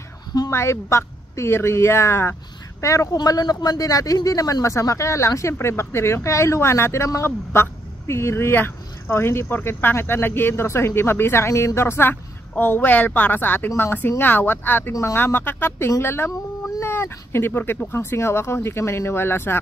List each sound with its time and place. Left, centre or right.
0.5 s a man's voice: left
3.2 s a man's voice: left